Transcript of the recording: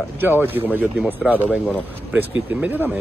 Già oggi, come vi ho dimostrato, vengono prescritte immediatamente.